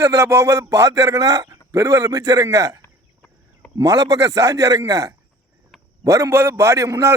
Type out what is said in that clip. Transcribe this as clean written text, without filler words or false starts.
போகும்போது பார்த்து இறங்கணும். பெருவரில் மிச்சருங்க, மலை பக்கம் சாஞ்சி இறங்குங்க. வரும்போது பாடியை முன்னால்.